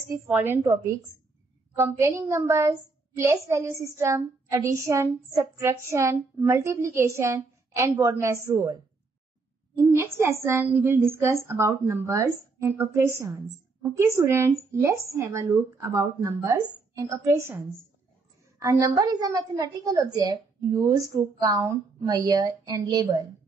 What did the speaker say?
The following topics: comparing numbers, place value system, addition, subtraction, multiplication and BODMAS rule. In next lesson, we will discuss about numbers and operations. Okay students, let's have a look about numbers and operations. A number is a mathematical object used to count, measure and label.